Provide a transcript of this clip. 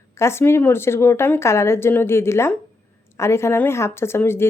কাশ্মীরি মরিচের গুঁড়োটা আমি কালারের জন্য দিয়ে দিলাম। আর এখানে আমি হাফ চা চামচ দিয়ে